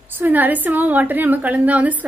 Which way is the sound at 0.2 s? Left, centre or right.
Right.